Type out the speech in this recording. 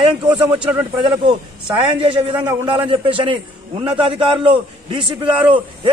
సాయం కోసం వచ్చినటువంటి ప్రజలకు సాయం చేసే విధంగా ఉండాలని చెప్పేసి అని ఉన్నతాధికారులు డీసీపీ గారు.